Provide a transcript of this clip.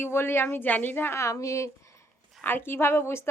বলি আমি জানি না, আমি আর কিভাবে বুঝতে।